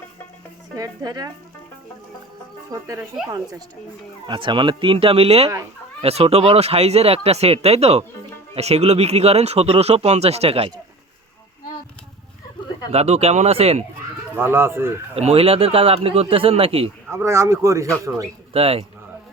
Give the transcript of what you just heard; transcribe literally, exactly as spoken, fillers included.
Set ধরে সতেরোশো পঞ্চাশ টাকা। আচ্ছা, মানে তিনটা মিলে ছোট বড় সাইজের একটা সেট, তাই তো? সেগুলো বিক্রি করেন সতেরোশো পঞ্চাশ টাকায়। দাদু কেমন আছেন? ভালো আছে। মহিলাদের কাজ আপনি করতেছেন নাকি? আমরা আমি করি সবসময়। তাই?